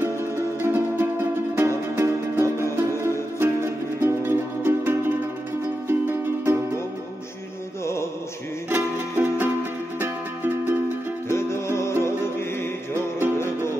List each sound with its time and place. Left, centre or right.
0.0 s music: right
7.8 s music: left
8.6 s music: right
11.2 s music: left